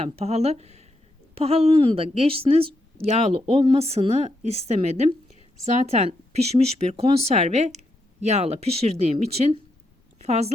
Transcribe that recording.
Pahalı. Pahalılığını da geçtiniz, yağlı olmasını istemedim. Zaten pişmiş bir konserve yağla pişirdiğim için fazla.